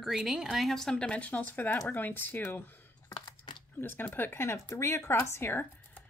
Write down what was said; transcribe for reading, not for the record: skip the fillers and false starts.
Greeting, and I have some dimensionals for that. I'm just going to put kind of 3 across here.